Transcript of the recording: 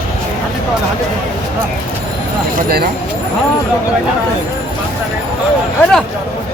যায় না।